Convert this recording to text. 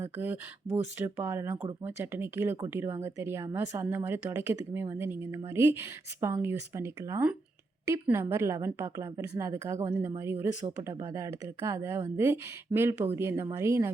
Boost பாலெல்லாம் கொடுப்போம், சட்டுன்னு கீழே கொட்டிடுவாங்க தெரியாமல். ஸோ அந்த மாதிரி துடைக்கிறதுக்குமே வந்து நீங்கள் இந்த மாதிரி ஸ்பாங் யூஸ் பண்ணிக்கலாம். டிப் நம்பர் 11 பார்க்கலாம் ஃப்ரெண்ட்ஸ். நான் அதுக்காக வந்து இந்த மாதிரி ஒரு சோப்பு டப்பா தான் எடுத்திருக்கேன். அதை வந்து மேல் பகுதியை இந்த மாதிரி நான்